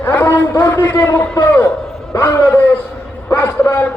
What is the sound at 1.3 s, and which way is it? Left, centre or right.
A man's voice, left.